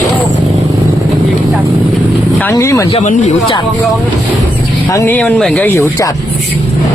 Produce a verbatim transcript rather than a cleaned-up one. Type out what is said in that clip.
ครั้งนี้เหมือนกับมันหิวจัด ครั้งนี้มันเหมือนกับหิวจัด